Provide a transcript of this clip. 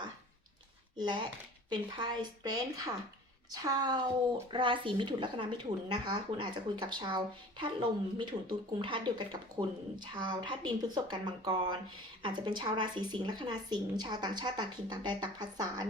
และเป็นไพ่ Strength ค่ะ ชาวราศีมิถุนลัคนามิถุนนะคะ คุณอาจจะคุยกับชาวธาตุลมมิถุนตุลกุมธาตุเดียวกันกับคุณ ชาวธาตุดินพฤษภกันย์มังกร อาจจะเป็นชาวราศีสิงห์ลัคนาสิงห์ชาวต่างชาติต่างถิ่นต่างแดนต่างภาษา